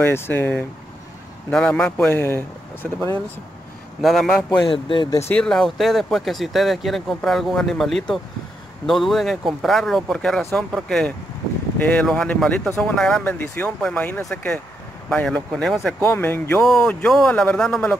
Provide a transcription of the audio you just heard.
Pues nada más, pues, nada más pues decirles a ustedes pues que si ustedes quieren comprar algún animalito, no duden en comprarlo. ¿Por qué razón? Porque los animalitos son una gran bendición. Pues imagínense que, vaya, los conejos se comen. Yo la verdad no me lo